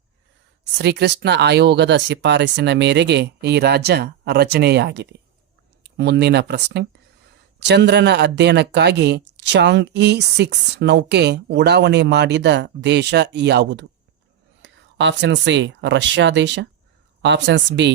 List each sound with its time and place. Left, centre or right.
0.8 s speech: right